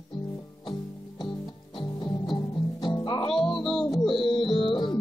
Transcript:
All the way to.